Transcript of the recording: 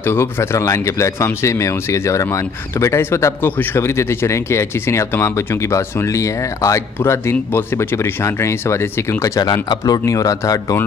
तो हूँ professor online के प्लेटफॉर्म से मैं हूँ सैयद ज़ियाउर रहमान। तो बेटा इस वक्त आपको खुशखबरी देते चलें कि HEC ने आप तमाम बच्चों की बात सुन ली है। आज पूरा दिन बहुत से बच्चे परेशान रहे हैं इस हवाले से कि उनका चालान अपलोड नहीं हो रहा था, डाउनलोड।